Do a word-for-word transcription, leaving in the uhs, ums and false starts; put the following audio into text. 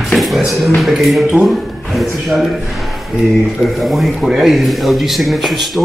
Voy a hacer un pequeño tour a este chalet, eh, pero estamos en Corea y es el L G Signature Store.